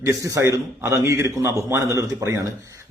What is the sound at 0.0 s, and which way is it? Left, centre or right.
A man's voice, right.